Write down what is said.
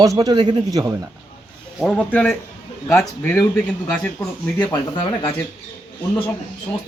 10 বছর রেখে দিন, কিছু হবে না। পরবর্তীকালে গাছ বেড়ে উঠবে, কিন্তু গাছের কোনো মিডিয়া পাল্টাতে হবে না, গাছের অন্য সব সমস্ত।